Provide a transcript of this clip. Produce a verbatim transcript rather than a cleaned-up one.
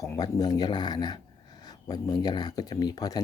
ของวัดเมืองยะลานะ วัดเมืองยะลาก็จะมีพ่อท่าน